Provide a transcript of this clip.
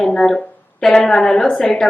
అన్నారు. తెలంగాణలో సెల్.